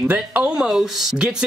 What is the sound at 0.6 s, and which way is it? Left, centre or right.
Speech, centre.